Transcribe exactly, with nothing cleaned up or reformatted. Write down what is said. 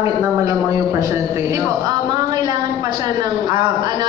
Na malamang yung pasyente. Hindi po, ah, mangangailangan pa siya ng Ah.